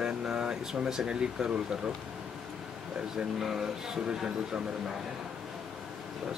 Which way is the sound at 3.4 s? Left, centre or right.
Centre.